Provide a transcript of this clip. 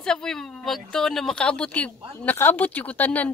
Sa po'y magtuon na makaabot kay nakaabot yung tanan.